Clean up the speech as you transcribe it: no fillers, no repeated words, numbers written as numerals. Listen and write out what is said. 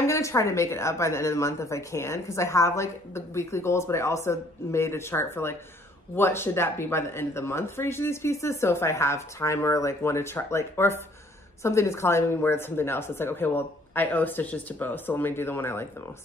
I'm gonna try to make it up by the end of the month if I can, because I have like the weekly goals, but I also made a chart for like, what should that be by the end of the month for each of these pieces? So if I have time or like want to try, like, or if something is calling me more than something else, it's like, okay, well, I owe stitches to both, so let me do the one I like the most.